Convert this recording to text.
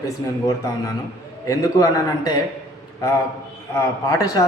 చెప్పేసి నేను కోరుతా ఉన్నాను. ఎందుకు అని అంటే పాఠశాల.